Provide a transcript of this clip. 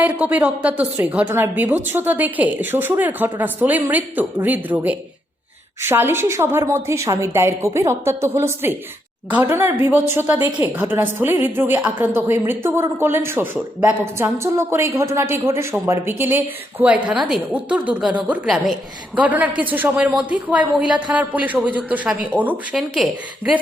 এর কোপে রক্তাক্ত স্ত্রী। ঘটনার বীভৎসতা দেখে শ্বশুরের ঘটনাস্থলে মৃত্যু হৃদরোগে। সালিশি সভার মধ্যে স্বামীর দায়ের কোপে রক্তাক্ত হল স্ত্রী। ঘটনার বীভৎসতা দেখে ঘটনাস্থলে হৃদরোগে আক্রান্ত হয়ে মৃত্যুবরণ করলেন শ্বশুর। ব্যাপক চাঞ্চল্যকর এই ঘটনাটি ঘটে সোমবার বিকেলে খোয়াই থানাধীন উত্তর দুর্গানগর গ্রামে। ঘটনার কিছু সময়ের মধ্যেই খোয়াই মহিলা থানার পুলিশ অভিযুক্ত স্বামী অনুপ সেনকে গ্রেফতার।